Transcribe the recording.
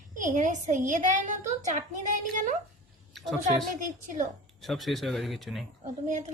এখানে ইয়ে দেয় না তো, চাটনি দেয়নি কেন? সব শেষ। চাটনি দিচ্ছিল। সব শেষ হয়ে গেছে, কিছু নেই। ও, তুমি এত।